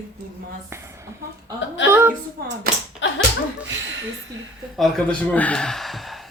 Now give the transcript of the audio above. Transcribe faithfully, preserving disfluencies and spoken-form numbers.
Durmaz. Aha. Aa, Yusuf abi. Eski gitti. Arkadaşımı öldürdüm.